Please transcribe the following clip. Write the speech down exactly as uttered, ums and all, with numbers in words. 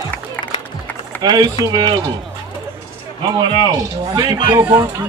É isso mesmo. Na moral, sem mais.